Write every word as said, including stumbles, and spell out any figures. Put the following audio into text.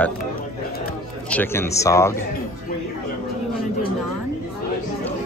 Chicken saag. Do you want to do naan?